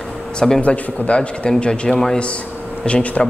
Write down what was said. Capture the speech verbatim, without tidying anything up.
Sabemos da dificuldade que tem no dia a dia, mas a gente trabalha.